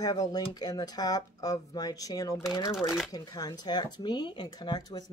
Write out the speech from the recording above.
Have a link in the top of my channel banner where you can contact me and connect with